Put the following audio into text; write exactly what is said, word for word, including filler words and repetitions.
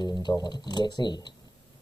Doom dot E X E.